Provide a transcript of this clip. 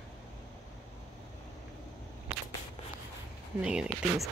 And then things.